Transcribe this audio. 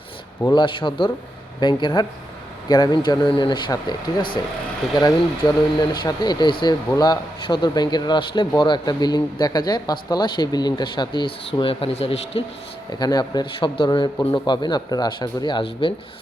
ভোলা সদর ব্যাংকের হাট গ্রামীণ জন ইউনিয়নের সাথে, ঠিক আছে? তো গ্রামীণ জন ইউনিয়নের সাথে এটা এসে ভোলা সদর ব্যাংকের আসলে বড় একটা বিল্ডিং দেখা যায় পাঁচতলা, সেই বিল্ডিংটার সাথেই সুমাইয়া ফার্নিচার স্টিল। এখানে আপনার সব ধরনের পণ্য পাবেন, আপনারা আশা করি আসবেন।